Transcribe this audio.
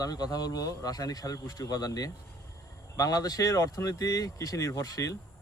আমি কথা বলবো রাসায়নিক সারের পুষ্টি উপাদান নিয়ে। বাংলাদেশের অর্থনীতি কৃষি নির্ভরশীল।